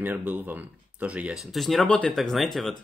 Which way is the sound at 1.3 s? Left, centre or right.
Centre.